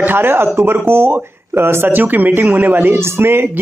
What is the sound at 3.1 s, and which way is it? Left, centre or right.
Speech, right.